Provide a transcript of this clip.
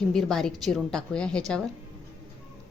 कोथिंबीर बारीक चिरून टाकूया ह्याच्यावर.